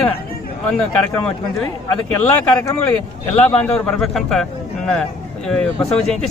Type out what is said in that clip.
ಒಂದು ಕಾರ್ಯಕ್ರಮ ಇಟ್ಕೊಂಡಿವಿ. ಅದಕ್ಕೆ ಎಲ್ಲಾ ಕಾರ್ಯಕ್ರಮಗಳಿಗೆ ಎಲ್ಲಾ ಬಾಂಧವರು ಬರ್ಬೇಕಂತ ನನ್ನ ಬಸವ ಜಯಂತಿ.